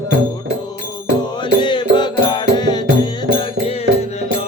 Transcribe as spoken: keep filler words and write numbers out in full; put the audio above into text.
ખોટું બોલી બગાડે જિંદગી.